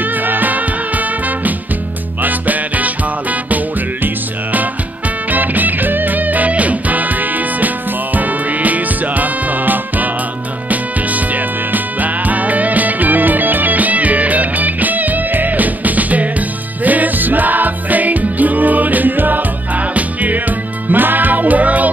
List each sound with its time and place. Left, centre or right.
0.0 s music: right